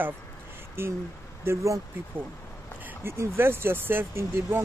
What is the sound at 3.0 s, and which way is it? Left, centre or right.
Speech, right.